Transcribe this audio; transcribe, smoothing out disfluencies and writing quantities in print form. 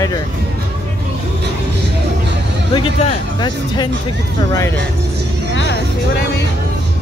Rider. Look at that. That's 10 tickets per rider. Yeah, see what I mean?